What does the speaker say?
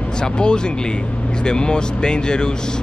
Supposedly, it's the most dangerous